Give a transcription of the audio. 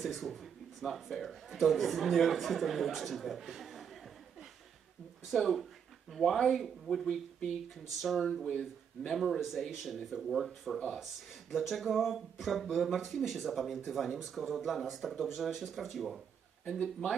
Słów. It's not fair. To nieuczciwe. So why would we be concerned with memorization if it worked for us? Dlaczego martwimy się zapamiętywaniem, skoro dla nas tak dobrze się sprawdziło? And my